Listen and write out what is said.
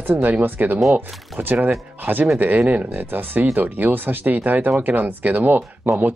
になりますけども、こちらね、初めて ANA のね、ザ・スイートを利用させていただいたわけなんですけども、まあも